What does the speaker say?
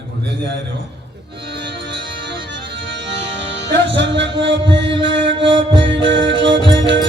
રેજે આય રહ્યો. એ સર્વે ગોપીને ગોપીને ગોપીને.